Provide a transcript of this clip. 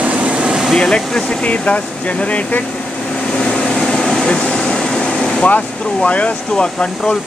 The electricity thus generated is passed through wires to a control